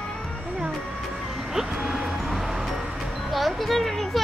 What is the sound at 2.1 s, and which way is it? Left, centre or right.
Vehicle, centre.